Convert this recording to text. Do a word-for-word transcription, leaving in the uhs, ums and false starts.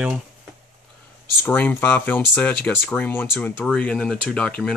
Scream five film set. You got Scream one, two, and three, and then the two documentaries.